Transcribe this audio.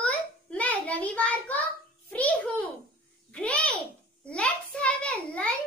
मैं रविवार को फ्री हूँ। Great, let's have a lunch.